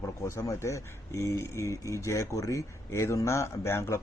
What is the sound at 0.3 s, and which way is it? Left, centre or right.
Speech, left.